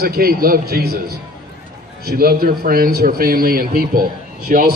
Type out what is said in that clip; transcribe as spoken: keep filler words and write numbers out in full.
Kate loved Jesus. She loved her friends, her family, and people. She also